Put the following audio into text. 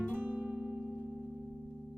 (no speech)